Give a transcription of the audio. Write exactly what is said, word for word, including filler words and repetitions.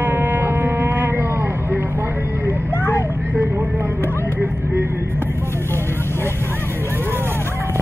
Das sind die Sieger der Buggy sechzehnhundert und die wissen wenigstens, wie man mit sechzehn geht, oder?